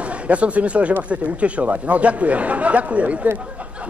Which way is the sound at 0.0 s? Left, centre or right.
Right.